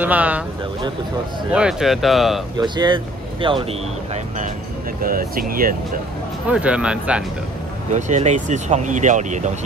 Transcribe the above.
吗？是的，我觉得不错吃啊。我也觉得有些料理还蛮那个惊艳的，我也觉得蛮赞的。有一些类似创意料理的东西。